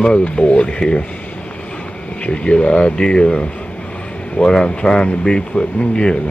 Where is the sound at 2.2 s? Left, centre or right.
Left.